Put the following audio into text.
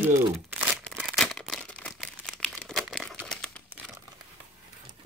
Go.